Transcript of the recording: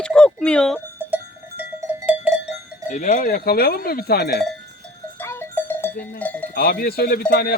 Hiç kokmuyor. Ela, yakalayalım mı bir tane? Abiye söyle bir tane.